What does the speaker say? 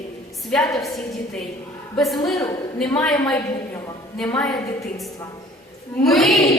Свято всіх дітей. Без миру немає майбутнього, немає дитинства. Ми.